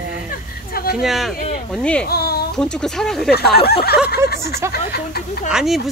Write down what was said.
그냥 언니 돈 주고 사라 그래 다. 진짜. 돈 주고 사. 아니.